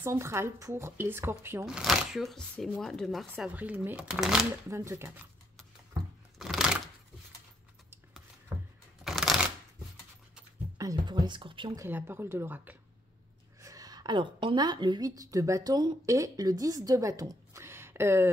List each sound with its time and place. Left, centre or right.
0.0 s a woman's voice: right
1.7 s speech: centre
3.4 s speech: centre
4.1 s speech: centre
4.6 s a woman's voice: right
6.3 s a sound: centre
8.5 s a sound: right
9.0 s shuffling cards: centre
11.1 s speech: right
11.9 s speech: right
13.6 s a woman's voice: right
15.0 s a woman's voice: right
17.6 s a sound: right